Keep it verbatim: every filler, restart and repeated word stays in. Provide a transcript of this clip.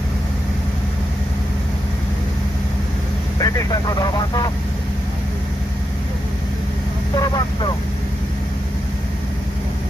Repeat pentru Dorobanțu. Dorobanțu.